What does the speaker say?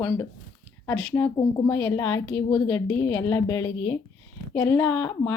ಅರಿಶಿನ ಕುಂಕುಮ ಎಲ್ಲ ಹಾಕಿ, ಊದುಗಡ್ಡಿ ಎಲ್ಲ ಬೆಳಗಿ ಎಲ್ಲ.